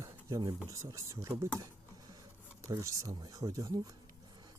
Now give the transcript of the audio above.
Я не буду зараз цього робити. Так же само їх одягнув.